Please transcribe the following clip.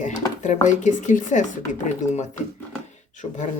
Треба якесь кільце собі придумати, щоб гарно.